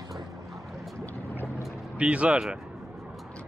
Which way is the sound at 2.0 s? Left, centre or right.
Centre.